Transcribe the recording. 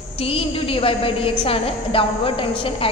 T into dy by dx ആണ് downward tension.